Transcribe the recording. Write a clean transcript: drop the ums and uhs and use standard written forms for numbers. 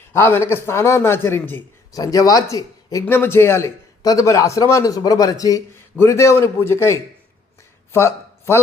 ఆ వెనక స్నానాన్ని ఆచరించి సంధ్యవార్చి యజ్ఞము చేయాలి. తదుపరి ఆశ్రమాన్ని శుభ్రపరిచి గురుదేవుని పూజకై ఫల